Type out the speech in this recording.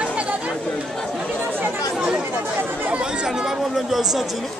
Sa nou pa pwoblèm djòl santi non.